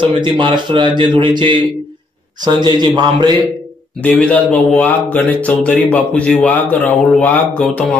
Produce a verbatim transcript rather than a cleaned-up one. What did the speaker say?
समिती महाराष्ट्र राज्य धुळेचे संजयजी भांबरे, देवीदास बाबू वाघ, गणेश चौधरी, बापूजी वाघ, राहुल वाघ, गौतम.